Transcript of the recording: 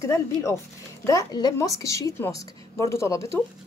ده ال peel off، ده ال lip mask sheet mask برضو طلبته.